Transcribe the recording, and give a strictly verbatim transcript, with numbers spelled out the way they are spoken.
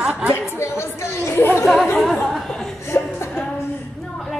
Back to where I was going. But, um, no, like.